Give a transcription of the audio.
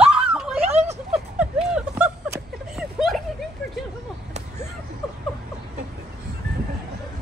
Oh my gosh! Why did you forget about?